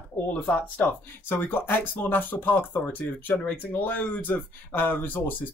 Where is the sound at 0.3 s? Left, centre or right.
Left.